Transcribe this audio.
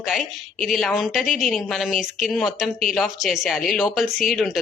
ఇది ఇలా ఉంటది. దీనికి మనం ఈ స్కిన్ మొత్తం పీల్ ఆఫ్ చేసేయాలి. లోపల సీడ్ ఉంటుంది.